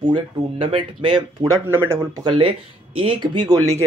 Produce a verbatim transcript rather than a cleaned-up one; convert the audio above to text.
पूरे टूर्नामेंट में, पूरा टूर्नामेंट हम पकड़ ले, एक भी गोल नहीं किया।